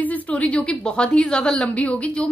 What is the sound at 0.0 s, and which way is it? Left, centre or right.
A woman's voice, left.